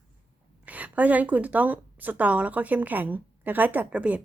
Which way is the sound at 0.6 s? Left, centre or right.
Right.